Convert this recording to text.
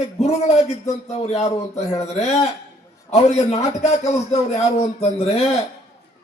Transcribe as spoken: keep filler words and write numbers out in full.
ಗುರುಗಳಾಗಿದ್ದಂಥವ್ರು ಯಾರು ಅಂತ ಹೇಳಿದ್ರೆ, ಅವರಿಗೆ ನಾಟಕ ಕಲಿಸಿದವ್ರು ಯಾರು ಅಂತಂದ್ರೆ.